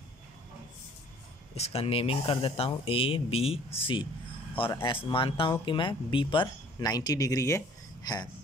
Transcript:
इसका नेमिंग कर देता हूँ A B C, और ऐसा मानता हूँ कि मैं बी पर 90 डिग्री ये है।